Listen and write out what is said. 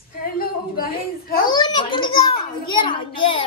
Hello guys, वो निकल गया, ये रहा, ये।